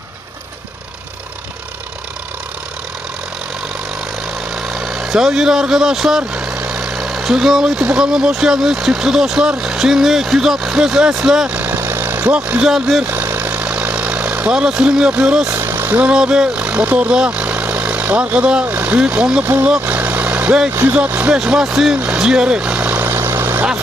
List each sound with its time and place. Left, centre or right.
4.5 s speech: centre
11.6 s vehicle: right; by 13.1 s centre
13.1 s vehicle: right
15.4 s speech: right
19.8 s vehicle: right
20.9 s speech: centre
21.9 s vehicle: centre